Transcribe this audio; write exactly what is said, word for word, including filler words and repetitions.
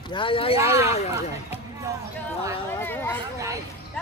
Dạ dạ dạ dạ dạ. Rồi rồi rồi.